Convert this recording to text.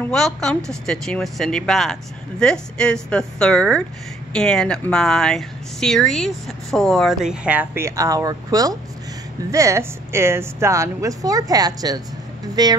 Welcome to Stitching with Cindy Botts. This is the third in my series for the Happy Hour quilts. This is done with 4 patches. Very